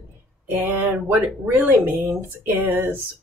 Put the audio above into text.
And what it really means is